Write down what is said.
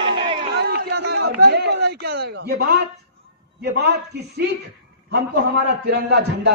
नहीं किया जाएगा, बिल्कुल नहीं किया जाएगा। ये बात की सीख हमको हमारा तिरंगा झंडा।